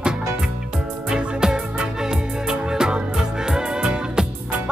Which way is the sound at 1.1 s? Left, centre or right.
Centre.